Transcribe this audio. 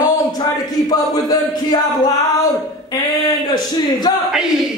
Home, try to keep up with them. Keyop loud and sings up.